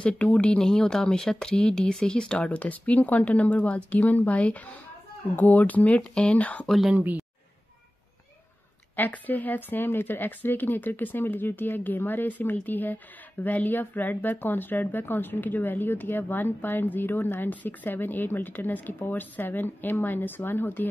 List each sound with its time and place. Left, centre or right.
0.0 s speech: left
8.9 s speech: left